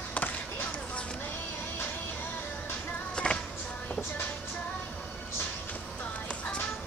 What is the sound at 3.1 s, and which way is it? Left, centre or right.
Music, centre.